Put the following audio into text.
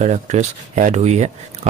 Actress add हुई है।